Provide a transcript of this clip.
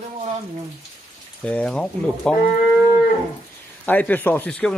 Demorar mesmo. É, vamos comer o pão, né? Aí, pessoal, se inscreva.